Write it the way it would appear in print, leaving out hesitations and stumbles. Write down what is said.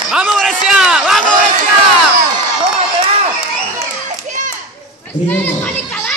¡Vamos, Grecia! ¡Vamos, Grecia!